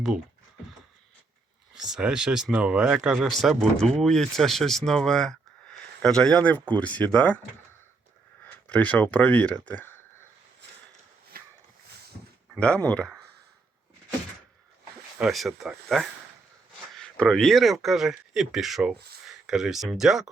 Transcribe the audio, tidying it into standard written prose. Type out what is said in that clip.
Був. Все щось нове, каже, все будується щось нове. Каже, я не в курсі, да? Прийшов провірити. Да, Мура? Ось отак, да? Провірив, каже, і пішов. Каже, всім дякую.